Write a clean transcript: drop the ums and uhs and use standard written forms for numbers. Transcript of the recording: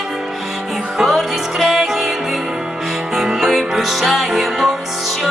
І гордість країни, і ми пишаємось, що.